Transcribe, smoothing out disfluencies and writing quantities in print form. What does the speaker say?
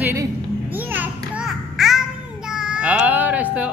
Ini? Di resto Anjoy. Oh, resto.